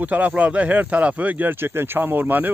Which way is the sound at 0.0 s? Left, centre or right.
Centre.